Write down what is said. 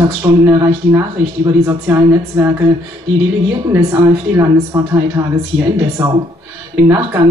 Stunden erreicht die Nachricht über die sozialen Netzwerke die Delegierten des AfD-Landesparteitages hier in Dessau. Im Nachgang